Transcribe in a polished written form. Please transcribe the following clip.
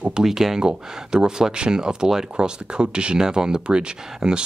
Oblique angle, the reflection of the light across the Côte de Genève on the bridge and the